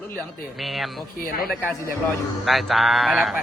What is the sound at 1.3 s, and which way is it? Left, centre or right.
Speech, left.